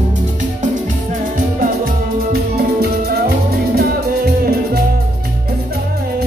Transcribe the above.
Mi Salvador, la única verdad está en